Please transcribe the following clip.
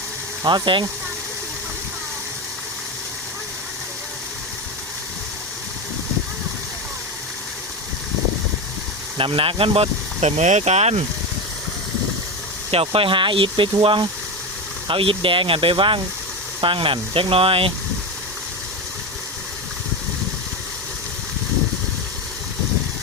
อ๋อแสง น้ำหนักมันบ่เสมอกัน เจ้าค่อยหาอิฐไปทวง เอาอิฐแดงกันไปว่างฟังนั่นจักหน่อย